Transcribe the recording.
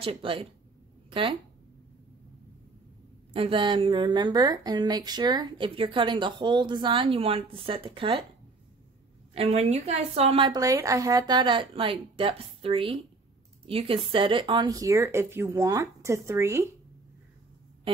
Blade. Okay? And then remember and make sure if you're cutting the whole design, you want it to set the cut. And when you guys saw my blade, I had that at like depth 3. You can set it on here if you want to 3.